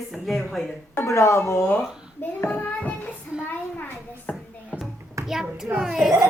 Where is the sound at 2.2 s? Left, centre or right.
Left.